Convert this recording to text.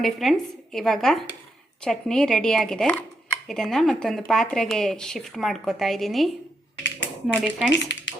ನೋಡಿ ಫ್ರೆಂಡ್ಸ್, ಇವಾಗ ಚಟ್ನಿ ರೆಡಿಯಾಗಿದೆ. ಇದನ್ನು ಮತ್ತೊಂದು ಪಾತ್ರೆಗೆ ಶಿಫ್ಟ್ ಮಾಡ್ಕೋತಾ ಇದ್ದೀನಿ. ನೋಡಿ ಫ್ರೆಂಡ್ಸ್.